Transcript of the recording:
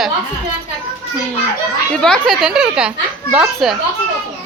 ಇದು ಬಾಕ್ಸ್ ಐತೇನ್ರಿ ಅದಕ್ಕೆ? ಬಾಕ್ಸ್.